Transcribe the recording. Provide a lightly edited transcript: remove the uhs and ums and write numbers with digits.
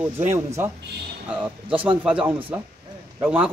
ज्वाइँ हुनुहुन्छ, जसमान फुवाजु आउनुहोस् ल। र उहाँको।